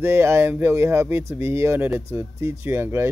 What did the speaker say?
Today I am very happy to be here in order to teach you English.